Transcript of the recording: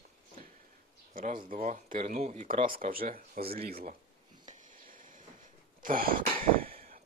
Раз, два, тернув, і краска вже злізла. Так.